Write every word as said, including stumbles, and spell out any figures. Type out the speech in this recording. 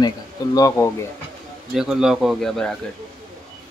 का तो लॉक हो गया। देखो लॉक हो गया ब्रैकेट।